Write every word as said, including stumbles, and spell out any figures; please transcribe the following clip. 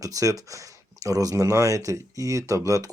Розминаєте і таблетку.